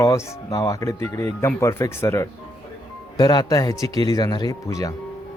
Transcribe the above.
Cross ना वाकडे तिकडे, एकदम परफेक्ट सरळ. तर आता ह्याची केली जाणार आहे पूजा.